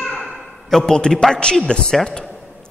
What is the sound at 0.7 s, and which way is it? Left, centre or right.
A woman's voice, centre.